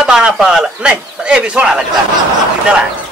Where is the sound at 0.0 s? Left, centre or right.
Centre.